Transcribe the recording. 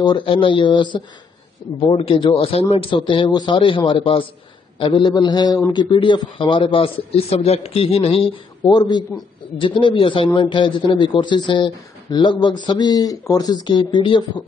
और NIOS board के जो असाइनमेंट्स होते हैं वो सारे हमारे पास अवेलेबल हैं। उनकी PDF हमारे पास इस सब्जेक्ट की ही नहीं और भी जितने भी असाइनमेंट हैं, जितने भी कोर्सेज हैं, लगभग सभी कोर्सेज की PDF।